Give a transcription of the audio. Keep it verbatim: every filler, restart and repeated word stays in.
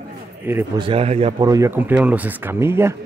Mire, pues ya, ya por hoy ya cumplieron los Escamilla.